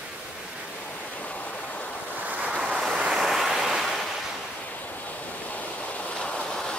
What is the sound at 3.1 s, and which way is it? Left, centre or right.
Waves, centre.